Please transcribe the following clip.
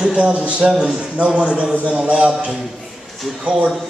2007, no one had ever been allowed to record.